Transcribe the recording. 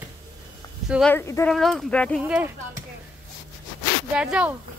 So guys इधर हम लोग बैठेंगे, बैठ जाओ।